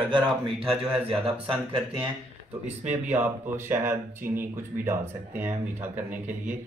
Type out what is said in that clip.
अगर आप मीठा जो है ज़्यादा पसंद करते हैं तो इसमें भी आप शहद, चीनी कुछ भी डाल सकते हैं मीठा करने के लिए।